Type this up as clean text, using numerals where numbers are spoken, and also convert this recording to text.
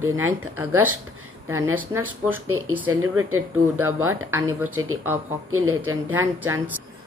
9th August. The National Sports Day is celebrated to the birth anniversary of hockey legend Dhyan Chand.